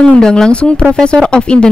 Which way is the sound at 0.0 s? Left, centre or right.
Left.